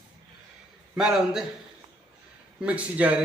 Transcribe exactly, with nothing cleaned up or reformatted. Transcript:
மேலே வந்து மிக்ஸி ஜாரு.